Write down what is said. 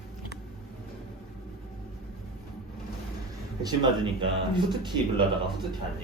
백신 맞으니까 후드티 입으려다가 후드티 안.